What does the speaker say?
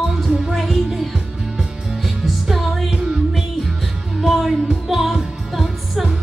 On the radio is telling me more and more about some.